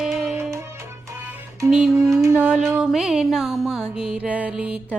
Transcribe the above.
ನಿನ್ನೊಲುಮೆ ನಮಗಿರಲಿ.